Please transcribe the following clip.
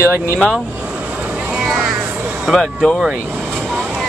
You like Nemo? Yeah. What about Dory? Yeah.